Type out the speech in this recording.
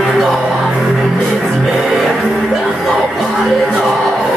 No one needs me, and nobody knows.